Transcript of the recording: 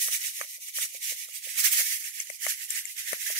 (no speech)